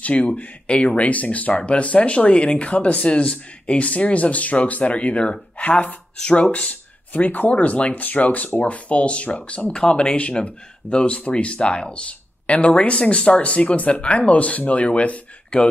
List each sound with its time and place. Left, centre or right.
0.0 s speech: left
5.6 s speech: left
6.7 s speech: left